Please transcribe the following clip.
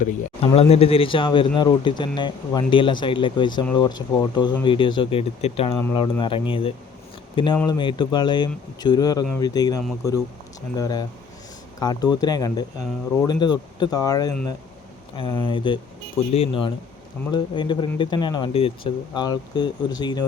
നമ്മളെന്നിട്ട് തിരിച്ച് ആ വരുന്ന റൂട്ടിൽ തന്നെ വണ്ടിയെല്ലാം സൈഡിലേക്ക് വെച്ച് നമ്മൾ കുറച്ച് ഫോട്ടോസും വീഡിയോസും ഒക്കെ എടുത്തിട്ടാണ് നമ്മളവിടെ നിന്ന് ഇറങ്ങിയത്. പിന്നെ നമ്മൾ മേട്ടുപ്പാളയം ചുരം ഇറങ്ങുമ്പോഴത്തേക്ക് നമുക്കൊരു എന്താ പറയുക കാട്ടുപോത്തിനെ കണ്ട് റോഡിന്റെ തൊട്ട് താഴെ നിന്ന് ഇത് പുല്ല് തിന്നുവാണ്. നമ്മൾ അതിന്റെ ഫ്രണ്ടിൽ തന്നെയാണ് വണ്ടി വെച്ചത്. ആൾക്ക് ഒരു സീനും.